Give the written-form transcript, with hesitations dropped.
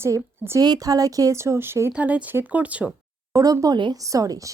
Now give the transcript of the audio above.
যে যেই থালায় খেয়েছো সেই থালায় ছেদ করছো। গৌরব বলে, সরি।